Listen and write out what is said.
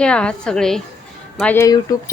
आहात सगळे? माझ्या यूट्यूब.